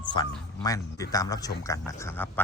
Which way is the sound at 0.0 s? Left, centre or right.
Centre.